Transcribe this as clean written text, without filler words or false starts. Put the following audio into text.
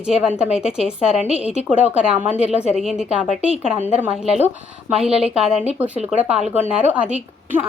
విజయవంతం అయితే చేస్తారండి. ఇది కూడా ఒక రామ మందిర్లో జరిగింది కాబట్టి ఇక్కడ అందరు మహిళలే కాదండి, పురుషులు కూడా పాల్గొన్నారు. అది.